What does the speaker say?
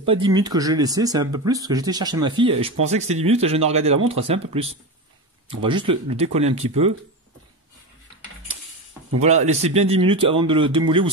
Pas 10 minutes que je l'ai laissé, c'est un peu plus, parce que j'étais chercher ma fille et je pensais que c'était 10 minutes et je viens de regarder la montre, c'est un peu plus. On va juste le décoller un petit peu. Donc voilà, laissez bien 10 minutes avant de le démouler. Vous